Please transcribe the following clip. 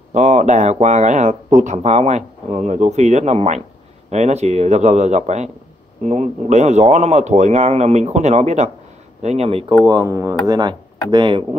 Nó đè qua cái là tụt thẳng phao ngay. Người rô phi rất là mạnh. Đấy, nó chỉ dập dập dập dập ấy. Đấy là gió nó mà thổi ngang là mình không thể nói biết được. Đấy anh em mình câu dây này, đây cũng.